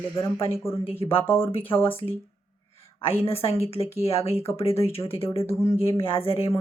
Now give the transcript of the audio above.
गरम पाणी करून दे. ही बापावर बी खेव असली. आईनं सांगितलं की अगं ही कपडे धुवायचे होते तेवढे धुवून घे, मी आजारी आहे.